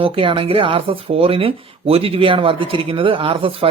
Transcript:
നോക്കുകയാണെങ്കിൽ RSS 4-ന് 1 രൂപയാണ് വർദ്ധിച്ചിരിക്കുന്നത്. RSS.